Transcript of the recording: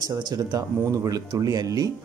ചതച്ചെടുത്ത 3 വെളുത്തുള്ളി അല്ലി.